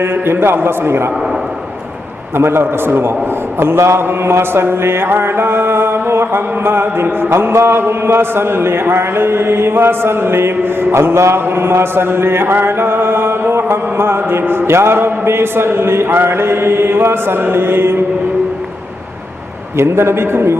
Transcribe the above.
என்று அல்லாஹ் சொல்கிறான். நம்ம எல்லாருக்கும் சொல்லுவோம், அல்லாஹும்ம ஸல்லி அலா முஹம்மதின், அல்லாஹும்ம ஸல்லி அலைஹி வஸல்லிம், அல்லாஹும்ம ஸல்லி அலா முஹம்மதின், யா ரப்பி ஸல்லி அலைஹி வஸல்லிம். எந்த நபிக்கும்.